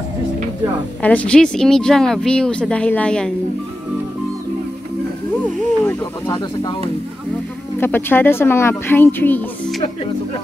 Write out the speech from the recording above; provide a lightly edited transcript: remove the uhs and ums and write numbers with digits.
Alas 10:30 nga view sa Dahilayan. Kapatsada sa kahoy. Kapatsada sa mga pine trees.